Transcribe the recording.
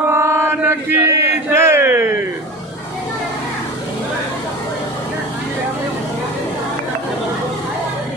भगवान की जय।